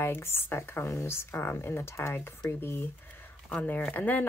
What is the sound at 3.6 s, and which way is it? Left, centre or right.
Speech, left.